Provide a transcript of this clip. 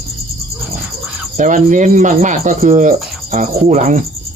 แต่ว่าเน้นมากๆก็คือคู่หลัง